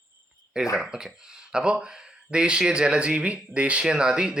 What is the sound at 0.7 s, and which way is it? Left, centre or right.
Speech, centre.